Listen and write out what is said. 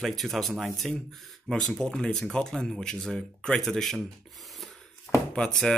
Late 2019. Most importantly, it's in Kotlin, which is a great addition. But